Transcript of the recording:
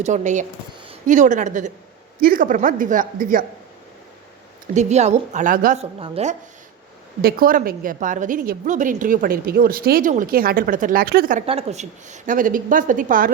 சொன்னைய இது ஒன்று நடந்தது. இதுக்கப்புறமா திவ்யாவும் அழகாக சொன்னாங்க, டெக்கோரம் எங்கே பார்வதி, நீங்கள் எவ்வளோ பெரிய இன்டர்வியூ பண்ணியிருப்பீங்க, ஒரு ஸ்டேஜ் உங்களுக்கே ஹேண்டில் பண்ண தெரியல. ஆக்சுவலி அது கரெக்டான கொஸ்டின். நம்ம இந்த பிக் பாஸ் பற்றி பார்வதி.